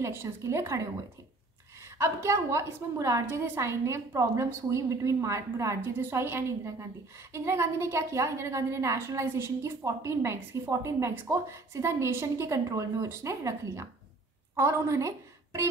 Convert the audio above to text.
Elections के लिए खड़े हुए थे। अब क्या हुआ इसमें, मोरारजी देसाई ने प्रॉब्लम्स हुई between Morarji Desai and Indira Gandhi. Indira Gandhi ने क्या किया, इंदिरा गांधी ने नेशनलाइजेशन की 14 बैंक्स को सीधा नेशन के कंट्रोल में उसने रख लिया और उन्होंने।